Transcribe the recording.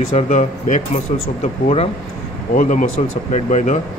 These are the back muscles of the forearm, all the muscles supplied by the